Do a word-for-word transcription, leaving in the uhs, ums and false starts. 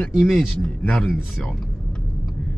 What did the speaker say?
イメージになるんですよ。